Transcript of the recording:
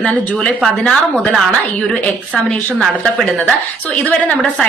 എന്നാൽ ജൂലൈ 16 മുതലാണ് ഈ ഒരു എക്സാമിനേഷൻ നടത്തപ്പെടുന്നത്. സോ ഇതുവരെ നമ്മുടെ